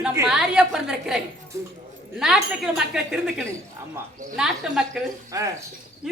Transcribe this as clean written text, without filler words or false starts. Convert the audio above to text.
நான் மாறியா பிறந்திருக்கிறேன். நாட்டுல இருக்கிற மக்களை தெரிந்துக்கணும். ஆமா. நாட்டு மக்கள்.